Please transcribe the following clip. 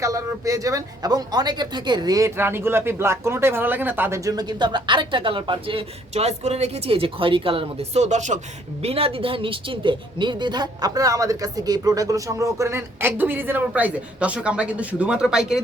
Colour পেয়ে যাবেন। এবং অনেকের থাকে রেড, রানী গোলাপি, ব্ল্যাক, কোনোটাই ভালো লাগে না, তাদের জন্য কিন্তু আমরা আরেকটা কালার চয়েস করে রেখেছি, এই যে খয়েরি কালারের মধ্যে। সো দর্শক, বিনা দ্বিধায়, নিশ্চিন্তে, নির্দ্বিধায় আপনারা আমাদের কাছ থেকে এই প্রোডাক্টগুলো সংগ্রহ করে নেন একদমই রিজনেবল প্রাইসে। দর্শক, আমরা কিন্তু শুধুমাত্র পাইকারি।